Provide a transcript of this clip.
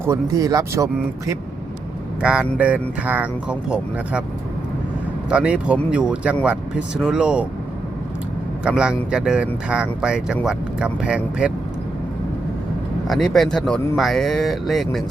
คุณที่รับชมคลิป การเดินทางของผมนะครับ ตอนนี้ผมอยู่จังหวัดพิษณุโลก กำลังจะเดินทางไปจังหวัดกำแพงเพชร อันนี้เป็นถนนหมายเลข